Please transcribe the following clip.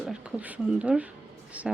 খুব সুন্দর।